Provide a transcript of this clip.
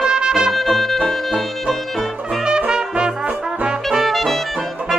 (no speech)